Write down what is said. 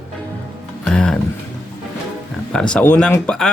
Ayan. Para sa unang